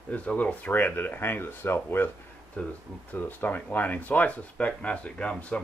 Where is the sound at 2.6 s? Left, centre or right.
Centre.